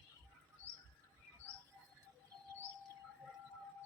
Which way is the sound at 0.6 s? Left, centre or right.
Left.